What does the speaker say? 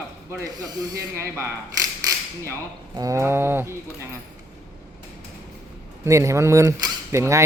บ่ได้เคลือบยูเทนไงบ่าเหนียว อ๋อ ที่กดยังไง เน้นให้มันมึนเล่นง่าย